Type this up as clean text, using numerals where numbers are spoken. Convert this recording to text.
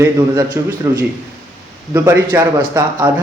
2024 रोजी दुपारी 4 वाजता आधार.